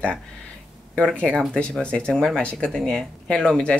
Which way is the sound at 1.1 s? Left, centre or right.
Left.